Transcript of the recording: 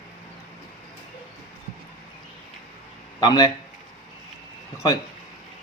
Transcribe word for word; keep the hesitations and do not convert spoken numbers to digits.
ตำเลย ค่อยๆ